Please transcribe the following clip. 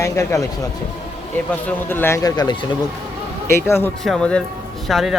লেহেঙ্গার collection আছে, এই পাশটার মধ্যে লেহেঙ্গার কালেকশন, এবং এইটা হচ্ছে আমাদের শাড়ির।